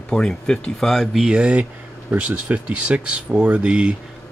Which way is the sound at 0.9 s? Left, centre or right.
Centre.